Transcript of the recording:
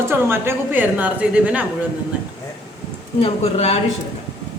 കുറച്ചുള്ളൂ. മറ്റേ കുപ്പിയായിരുന്നു നിറച്ച്, ഇത് ഇവനാ മുഴുവൻ നിന്ന്. ഇനി നമുക്കൊരു റാഡിഷ് എടുക്കാം.